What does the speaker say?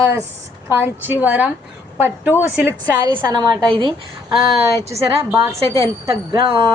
కాంచీవరం పట్టు సిల్క్ శారీస్ అన్నమాట ఇది. చూసారా బాక్స్ అయితే ఎంత.